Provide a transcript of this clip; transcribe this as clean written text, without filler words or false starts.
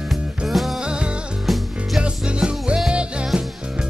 Just a new way now.